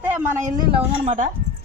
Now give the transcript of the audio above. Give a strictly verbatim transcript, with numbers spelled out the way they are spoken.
మన ఇల్లు ఇలా ఉందన్నమాట.